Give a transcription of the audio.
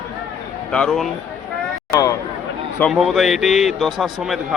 দারুণ। সম্ভবত এটি দশাশ্বমেধ ঘাট।